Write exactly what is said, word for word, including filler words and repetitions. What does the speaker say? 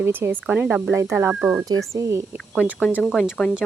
ఇవి చేసుకొని డబ్బులు అయితే అలా పోగు చేసి కొంచెం కొంచెం కొంచెం కొంచెం.